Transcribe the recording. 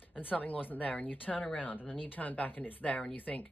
And something wasn't there, and you turn around and then you turn back and it's there, and you think,